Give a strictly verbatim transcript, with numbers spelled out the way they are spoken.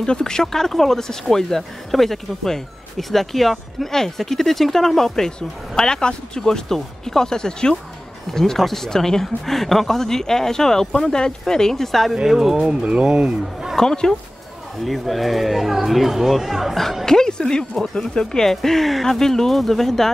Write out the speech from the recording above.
Então eu fico chocado com o valor dessas coisas. Deixa eu ver isso aqui quanto é. Esse daqui, ó. É, esse aqui trinta e cinco tá normal o preço. Olha a calça que tu gostou. Que calça é essa, tio? Gente, calça estranha. É uma calça de... É, Joel, o pano dela é diferente, sabe? É meu... lombo, lombo. Como, tio? Liv, é, livoto. Que isso, livoto? Eu não sei o que é. Ah, veludo, verdade.